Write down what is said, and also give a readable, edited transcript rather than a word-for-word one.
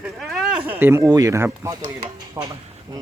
เต็มอูอีกนะครับ พ่อตัวนี้ละพ่อมัน